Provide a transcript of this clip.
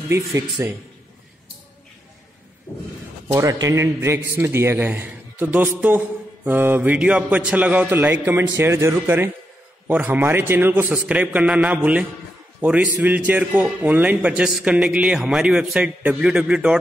भी फिक्स है और अटेंडेंट ब्रेक इसमें दिया गया है। तो दोस्तों, वीडियो आपको अच्छा लगा हो तो like comment share जरूर करें और हमारे चैनल को सब्सक्राइब करना ना भूलें। और इस व्हीलचेयर को ऑनलाइन परचेस करने के लिए हमारी वेबसाइट www.